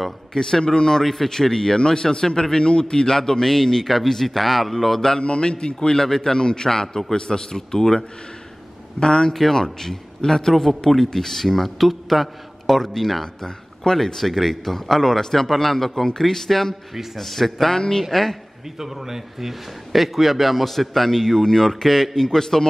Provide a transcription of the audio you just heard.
Che sembra un'oreficeria. Noi siamo sempre venuti la domenica a visitarlo, dal momento in cui l'avete annunciato questa struttura, ma anche oggi la trovo pulitissima, tutta ordinata. Qual è il segreto? Allora, stiamo parlando con Cristian Settani e Vito Brunetti. E qui abbiamo Settani Junior che in questo